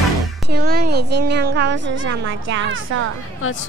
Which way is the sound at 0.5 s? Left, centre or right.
Right.